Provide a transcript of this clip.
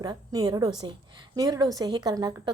नीर डोसे. नीर डोसे हे कर्नाटक.